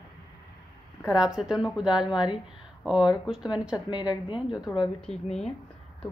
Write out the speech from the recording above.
ख़राब से थे उनमें कुदाल मारी और कुछ तो मैंने छत में ही रख दिए हैं जो थोड़ा भी ठीक नहीं है। तो।